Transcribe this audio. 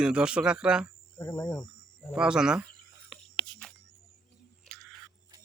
দর্শক কাঁকড়া পাওয়া যায় না।